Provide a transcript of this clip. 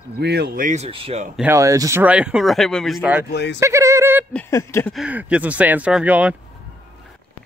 We need a laser show. Yeah, it's just right when we start. Get some sandstorm going.